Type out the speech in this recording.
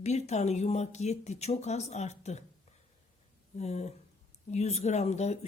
Bir tane yumak yetti, çok az arttı. 100 gramda.